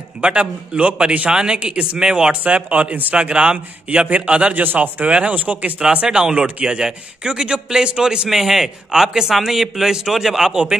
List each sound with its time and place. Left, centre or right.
0.2 s a man's voice: right
2.5 s a man's voice: right
4.6 s speech: right
6.0 s a man's voice: centre